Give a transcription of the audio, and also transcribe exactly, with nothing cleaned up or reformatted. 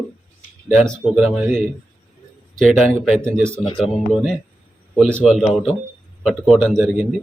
Dance programme అనేది చేయడానికి ప్రయత్నం చేస్తున్న క్రమంలోనే పోలీసు వాళ్ళు రావటం, పట్టుకోవటం జరిగింది.